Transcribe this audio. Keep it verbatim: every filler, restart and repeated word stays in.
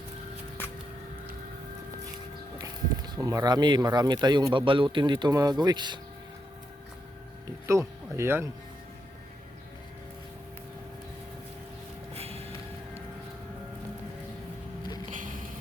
So marami, marami tayong babalutin dito mga gawiks. Ito, ayan.